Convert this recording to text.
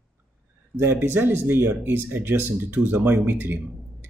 The basalis layer is adjacent to the myometrium.